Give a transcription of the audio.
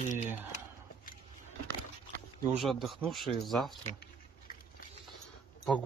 И уже отдохнувшие завтра.